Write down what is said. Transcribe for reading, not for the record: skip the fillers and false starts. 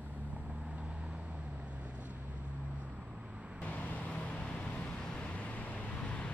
(no speech)